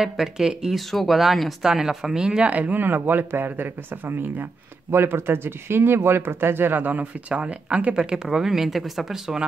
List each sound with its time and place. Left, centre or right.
0.0 s speech: centre
0.7 s speech: centre
2.5 s speech: right
4.9 s speech: right; by 9.5 s centre